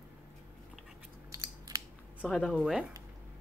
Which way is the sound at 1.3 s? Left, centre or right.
Right.